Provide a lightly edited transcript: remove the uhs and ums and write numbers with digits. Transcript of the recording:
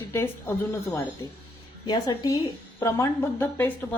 Taste अजूनच वाढते. यासाठी प्रमाणबद्ध पेस्ट.